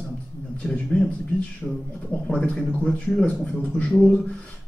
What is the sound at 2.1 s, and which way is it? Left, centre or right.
Speech, centre.